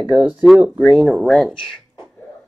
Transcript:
It goes to Green Wrench.